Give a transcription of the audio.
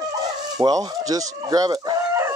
Well, just grab it.